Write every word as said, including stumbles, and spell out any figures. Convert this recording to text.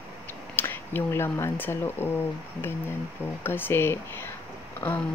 Yung laman sa loob, ganyan po. Kasi, um,